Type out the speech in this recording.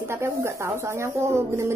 Tapi aku nggak tahu, soalnya aku bener-bener.